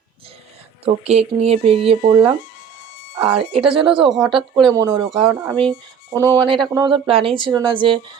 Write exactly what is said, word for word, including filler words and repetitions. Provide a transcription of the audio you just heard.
তো কেক নিয়ে বেরিয়ে পড়লাম। আর এটা যেন তো হঠাৎ করে মনে হলো, কারণ আমি কোনো মানে এটা কোনো আমাদের প্ল্যানেই ছিল না যে।